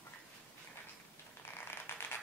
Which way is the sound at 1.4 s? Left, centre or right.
Left.